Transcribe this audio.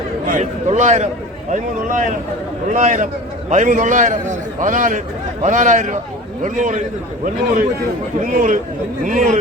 900, 13 900, 900, 13 900, 14, 14,000 രൂപ. 100, 100, 200, 300.